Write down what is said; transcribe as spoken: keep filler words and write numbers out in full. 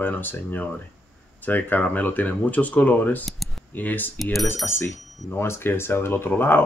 Bueno, señores, o sea, el caramelo tiene muchos colores y, es, y él es así. No es que sea del otro lado.